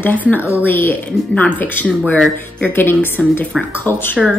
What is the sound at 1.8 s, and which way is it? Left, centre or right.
Speech, left.